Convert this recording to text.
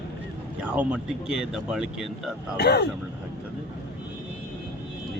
ಯಾವ ಮಟ್ಟಕ್ಕೆ ದಬ್ಬಾಳಿಕೆ ಅಂತ ತಾವು ಯೋಚನೆ ಮಾಡಬೇಕಾಗ್ತದೆ.